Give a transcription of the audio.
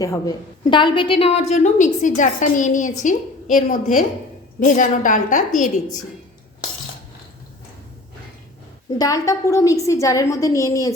হবে। ডাল বেটে নেওয়ার জন্য মিক্সির জারটা নিয়ে নিয়েছি, এর মধ্যে ভেজানো ডালটা দিয়ে দিচ্ছি। ডালটা পুরো মিক্সির জারের মধ্যে নিয়ে নিয়েছি।